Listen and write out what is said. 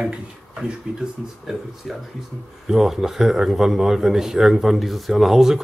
Eigentlich. Hier spätestens, er wird sie anschließen. Ja, nachher irgendwann mal, wenn ich irgendwann dieses Jahr nach Hause komme.